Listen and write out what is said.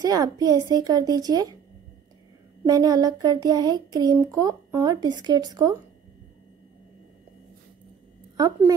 आप भी ऐसे ही कर दीजिए। मैंने अलग कर दिया है क्रीम को और बिस्किट्स को। अब मैं